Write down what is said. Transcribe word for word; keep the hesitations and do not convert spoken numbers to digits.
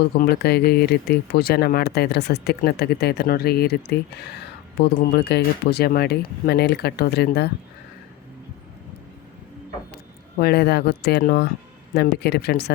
ಕುಂಬಳಕಾಯಿಗೆ ಈ ರೀತಿ ಪೂಜೆನ ಮಾಡ್ತಾಯಿದ್ರು, ಸಸ್ತಿಕ್ನ ತೆಗಿತಾ ಇದ್ದಾರೆ ನೋಡ್ರಿ. ಈ ರೀತಿ ಬೂದು ಗುಂಬಳಕಾಯಿಗೆ ಪೂಜೆ ಮಾಡಿ ಮನೇಲಿ ಕಟ್ಟೋದ್ರಿಂದ ಒಳ್ಳೆಯದಾಗುತ್ತೆ ಅನ್ನುವ ನಂಬಿಕೆ ರೀ ಫ್ರೆಂಡ್ಸ್.